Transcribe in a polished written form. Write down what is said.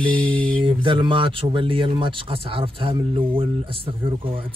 اللي بدا الماتش وبان لي الماتش قاس عرفتها من الأول. أستغفرك.